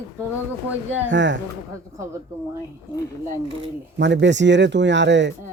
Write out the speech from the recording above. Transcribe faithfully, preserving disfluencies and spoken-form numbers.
তোর কই যায়। হ্যাঁ। তোর কাছে খবর তোমায় লাইন করিলে। মানে বেশি এরে তুই আরে।